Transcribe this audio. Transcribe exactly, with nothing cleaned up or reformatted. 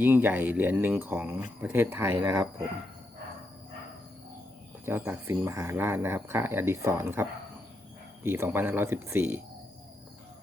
ยิ่งใหญ่เหรียญหนึ่งของประเทศไทยนะครับผม พระเจ้าตากสินมหาราชนะครับค่ายอดิศรครับ ปี สองพันห้าร้อยสิบสี่